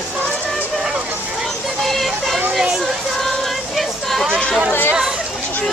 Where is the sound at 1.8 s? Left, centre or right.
Centre.